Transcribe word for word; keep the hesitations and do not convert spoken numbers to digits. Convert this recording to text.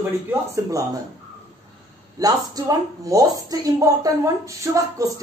പഠിക്കുക, simple ആണ്. Last one, most important one, sure question.